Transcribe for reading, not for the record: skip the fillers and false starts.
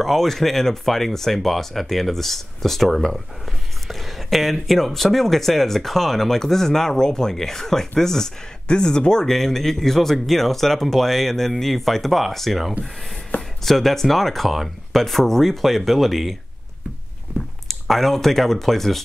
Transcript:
Always going to end up fighting the same boss at the end of the story mode. And, you know, some people could say that as a con. I'm like, well, this is not a role-playing game. Like, this is a board game that you're supposed to, you know, set up and play, and then you fight the boss, you know. So that's not a con. But for replayability, I don't think I would play this.